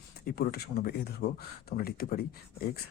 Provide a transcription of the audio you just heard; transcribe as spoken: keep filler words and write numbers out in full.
এই পুরোটা সমান আমরা এ ধরবো। তো আমরা লিখতে পারি এক্স।